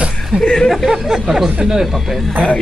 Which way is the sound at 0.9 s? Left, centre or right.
Centre.